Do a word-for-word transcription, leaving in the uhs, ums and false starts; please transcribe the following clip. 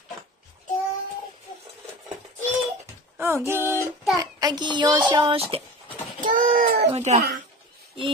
うん、ぎー、あぎよしょして。また。